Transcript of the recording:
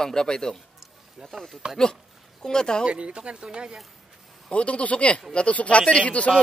Bang, berapa itu? Nggak tahu itu tadi. Loh, kok nggak tahu? Jadi itu kan itunya aja. Oh, hitung tusuknya. Lah tusuk sate di situ semua.